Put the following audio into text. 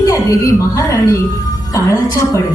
देवी महाराणी काळाच्या पडद्यात.